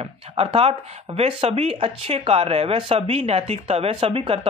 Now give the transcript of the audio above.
अर्थात वे सभी अच्छे कार्य, वे सभी नैतिकता, वे सभी कर्तव्य।